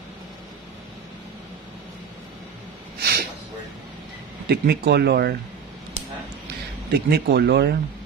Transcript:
Technicolor. Technicolor.